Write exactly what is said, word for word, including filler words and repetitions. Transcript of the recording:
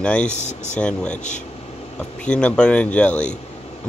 Nice sandwich of peanut butter and jelly.